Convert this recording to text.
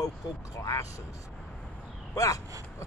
Glasses. Well,